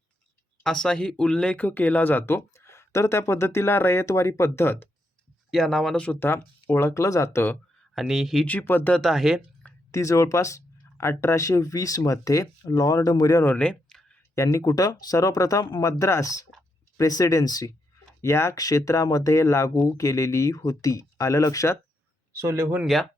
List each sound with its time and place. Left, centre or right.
0.6 s speech: centre; by 4.9 s left
5.5 s speech: centre
6.1 s speech: left
7.9 s speech: centre
8.4 s speech: left
9.0 s speech: centre
9.9 s speech: left
13.6 s a sound: centre
14.3 s speech: left
18.2 s speech: left
18.5 s speech: left
22.4 s speech: right